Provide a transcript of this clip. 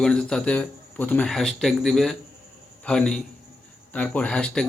বানাচ্ছ তাতে প্রথমে হ্যাশট্যাগ দিবে ফানি, তারপর হ্যাশট্যাগ।